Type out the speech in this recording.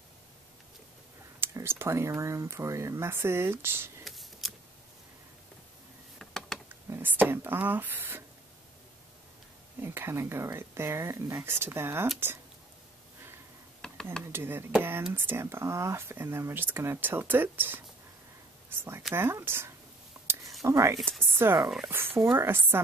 There's plenty of room for your message. I'm going to stamp off and kind of go right there next to that. And do that again, stamp off, and then we're just going to tilt it just like that. All right, so for a summer.